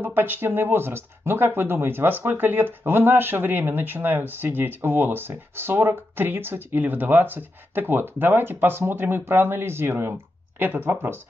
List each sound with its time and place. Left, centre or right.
0.0 s speech: right